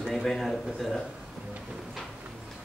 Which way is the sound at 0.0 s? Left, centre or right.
Centre.